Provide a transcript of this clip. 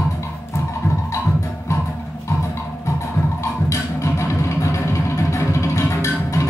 (no speech)